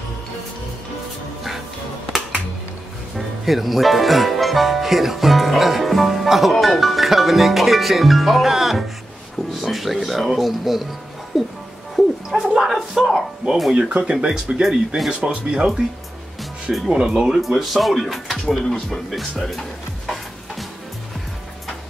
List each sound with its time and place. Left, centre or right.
3.2 s music: centre
6.5 s speech: centre
11.9 s a sound: centre
13.7 s speech: right
16.9 s speech: centre
17.4 s speech: centre
18.4 s speech: centre